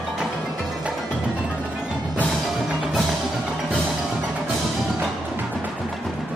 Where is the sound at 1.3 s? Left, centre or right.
Right.